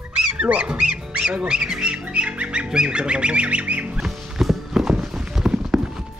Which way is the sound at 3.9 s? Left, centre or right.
Centre.